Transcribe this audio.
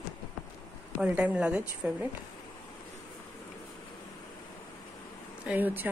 All time luggage favourite. এই হচ্ছে।